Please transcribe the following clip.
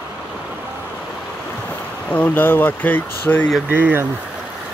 Oh no, I can't see again.